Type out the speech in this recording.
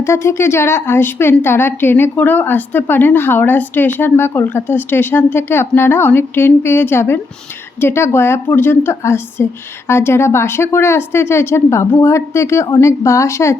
কলকাতা থেকে যারা আসবেন তারা ট্রেনে করেও আসতে পারেন। হাওড়া স্টেশন বা কলকাতা স্টেশন থেকে আপনারা অনেক ট্রেন পেয়ে যাবেন যেটা গয়া পর্যন্ত আসছে। আর যারা বাসে করে আসতে চাইছেন, বাবুঘাট থেকে অনেক বাস আছে।